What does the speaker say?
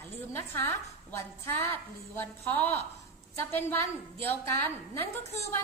ลืมนะคะ วันชาติหรือวันพ่อ จะเป็นวันเดียวกัน นั่นก็คือวัน